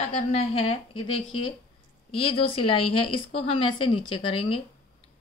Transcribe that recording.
क्या करना है, ये देखिए ये जो सिलाई है इसको हम ऐसे नीचे करेंगे।